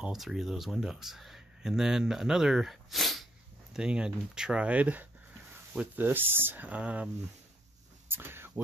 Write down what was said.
All three of those windows. And then another thing I tried with this.